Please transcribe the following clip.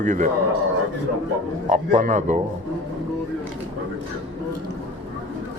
ಇದೆ ಅಪ್ಪನದು.